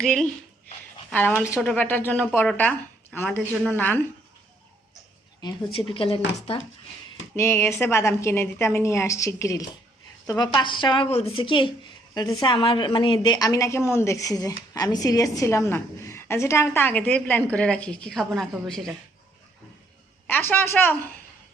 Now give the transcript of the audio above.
Grill আর আমার ছোটো better জন্য পরোটা, আমাদের জন্য নান। এ হচ্ছে বিকালের নাস্তা। নিয়ে গেছে বাদাম কিনে দিতে, আমি নিয়ে আসছি গ্রিল। তো বা 5টার সময় বলতেছে কি, বলতেছে আমার মানে আমি নাকি মন দেখছি যে আমি সিরিয়াস ছিলাম না, আর যেটা আমি তো আগে থেকে প্ল্যান করে রাখি কি খাবো না খাবো সেটা। আসো আসো।